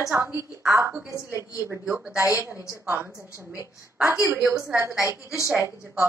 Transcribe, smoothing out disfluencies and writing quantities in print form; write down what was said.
चाहूंगी कि आपको कैसी लगी ये वीडियो, बताइएगा नीचे कमेंट सेक्शन में। बाकी वीडियो पसंद आए तो लाइक कीजिए, शेयर कीजिए।